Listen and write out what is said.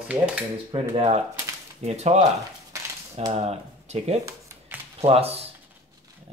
CFSim has printed out the entire ticket plus